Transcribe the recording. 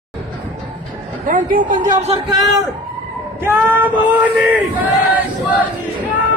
Thank you Punjab सरकार. जय भवानी.